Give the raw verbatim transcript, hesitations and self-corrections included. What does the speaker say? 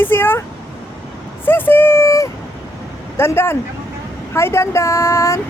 Sisi, oh. Sisi! Dandan. Hi, Dandan.